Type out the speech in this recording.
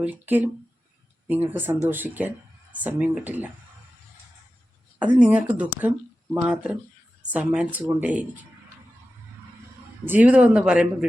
ഒരിക്കലും നിങ്ങൾക്ക് സന്തോഷിക്കാൻ സമയം കിട്ടില്ല. അത് നിങ്ങൾക്ക് ദുഃഖം മാത്രം സമ്മാനിച്ചു കൊണ്ടേയിരിക്കും. ജീവിതം എന്ന് പറയുമ്പോൾ.